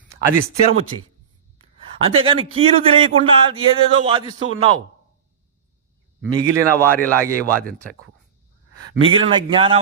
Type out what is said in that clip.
అది స్థిరము చెయ్యి. అంతేగాని కీలు తెలియకుండా ఏదేదో వాదిస్తూ ఉన్నావు. మిగిలిన వారిలాగే వాదించకు. మిగిలిన జ్ఞాన.